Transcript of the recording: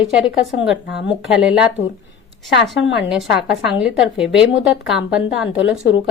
परिचारिका संघटना मुख्यालय लातूर, शासन मान्य शाखा सांगलीतर्फे बेमुदत काम बंद आंदोलन सुरू.